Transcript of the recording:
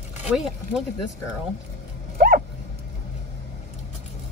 We look at this girl.